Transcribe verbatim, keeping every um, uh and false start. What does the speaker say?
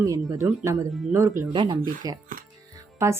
என்பதும் நமது முன்னோர்களோட நம்பிக்கை. பசு.